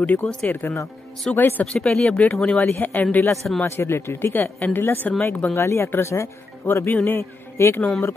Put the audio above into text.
Video को share करना। So guys, सबसे पहली अपडेट होने वाली है एंड्रिला शर्मा से रिलेटेड, ठीक है। एंड्रिला शर्मा एक बंगाली एक्ट्रेस हैं और अभी उन्हें 1 नवंबर।